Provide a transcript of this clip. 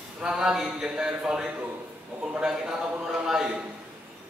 Tenang lagi, jangan kayak Rivaldo itu, maupun pada kita ataupun orang lain.